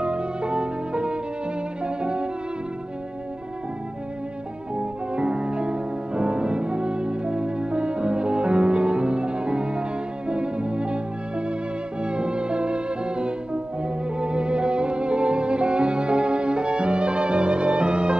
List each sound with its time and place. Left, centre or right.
0.0 s music: right
1.9 s violin: right
4.7 s music: right